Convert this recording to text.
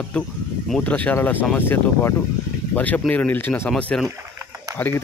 మూత్రశాలల సమస్యతో పాటు వర్షపు నీరు నిలిచిన సమస్యలను అడిగి.